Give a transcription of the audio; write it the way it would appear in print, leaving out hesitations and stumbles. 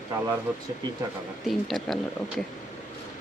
Colour হচ্ছে তিনটা colour. তিনটা কালার, ওকে।